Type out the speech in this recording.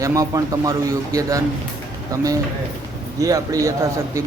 એમાં પણ તમારું યોગ્ય દાન તમે જે આપણી યથાશક્તિ.